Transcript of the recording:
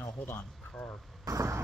No, hold on. Car.